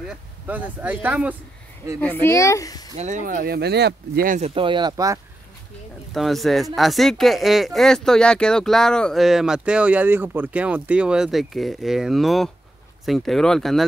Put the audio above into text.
Entonces, ahí estamos. Bienvenidos. Ya le dimos la bienvenida. Lléguense todos ya a la par. Entonces, así que esto ya quedó claro. Mateo ya dijo por qué motivo es de que no se integró al canal.